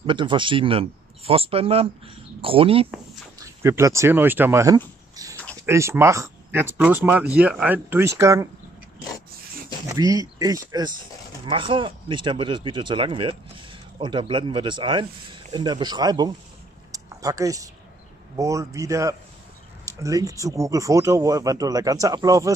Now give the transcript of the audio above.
Mit den verschiedenen Frostbändern. Kroni. Wir platzieren euch da mal hin. Ich mache jetzt bloß mal hier einen Durchgang, wie ich es mache. Nicht damit das Video zu lang wird. Und dann blenden wir das ein. In der Beschreibung packe ich wohl wieder einen Link zu Google Foto, wo eventuell der ganze Ablauf ist.